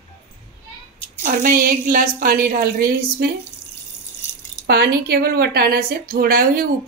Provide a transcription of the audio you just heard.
और मैं 1 गिलास पानी डाल रही हूँ इसमें। पानी केवल वटाना से थोड़ा ही ऊपर।